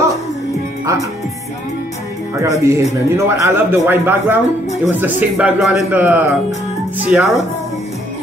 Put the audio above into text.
I gotta behave, man. You know what? I love the white background. It was the same background in the Ciara.